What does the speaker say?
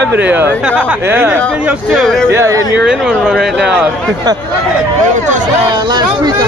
Video. Yeah. He makes videos too. Yeah, and you're in one right now. Just last week.